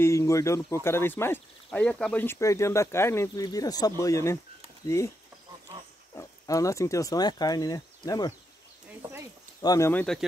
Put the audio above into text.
Engordando por cada vez mais, aí acaba a gente perdendo a carne e vira só banha, né? E a nossa intenção é a carne, né? Né, amor? É isso aí. Ó, minha mãe tá aqui.